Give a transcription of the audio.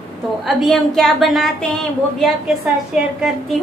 तो अभी हम क्या बनाते हैं वो भी आपके साथ शेयर करती हूँ।